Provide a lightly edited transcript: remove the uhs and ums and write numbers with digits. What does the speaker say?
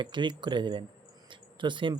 Click করে দেবেন। তো সিম্পল।